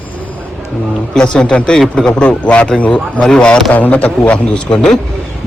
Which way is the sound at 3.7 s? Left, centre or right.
Left.